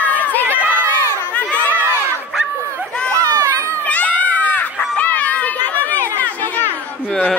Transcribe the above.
Si chiama Vera, si chiama Vera. Si chiama Vera.